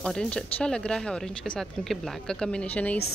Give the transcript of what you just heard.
Orange अच्छा लग रहा है, ऑरेंज के साथ क्योंकि ब्लैक का कम्बिनेशन है। ये।